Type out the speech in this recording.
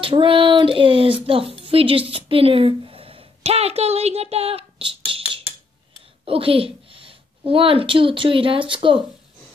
Round is the fidget spinner tackling attack. Okay, 1, 2, 3, let's go.